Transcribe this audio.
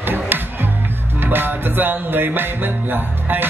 Mà thật ra người may mắn là anh.